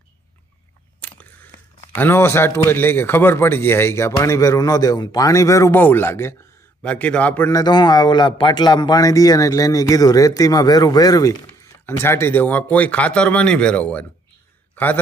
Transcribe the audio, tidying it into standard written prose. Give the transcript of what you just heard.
આ ન સાટવું એટલે કે ખબર પડી જાય કે આ પાણી ભેરું ન દેવું. પાણી ભેરું બહુ લાગે. બાકી તો આપણને તો હું આ ઓલા પાટલામાં પાણી દઈએ ને એટલે એની કીધું રેતીમાં ભેરું ભેરવી અને છાંટી દેવું. આ કોઈ ખાતરમાં નહીં ભેરવવાનું. ખાતર.